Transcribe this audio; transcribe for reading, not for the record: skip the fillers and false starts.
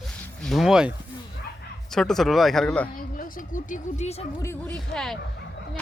ধুময় ছোট ছোট লাই খারগুলা। এগুলো সে কুটি কুটি সব গুড়ি গুড়ি খায়। তুমি।